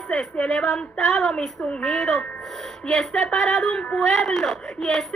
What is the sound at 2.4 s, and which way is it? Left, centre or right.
Music, centre.